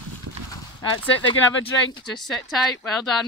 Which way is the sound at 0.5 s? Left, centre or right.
Centre.